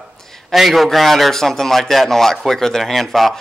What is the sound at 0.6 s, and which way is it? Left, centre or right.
A man's voice, centre.